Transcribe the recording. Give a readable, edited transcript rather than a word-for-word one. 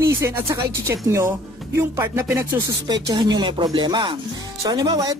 Linisin at saka i-check nyo yung part na pinagsususpetsahan nyo may problema. So halimbawa,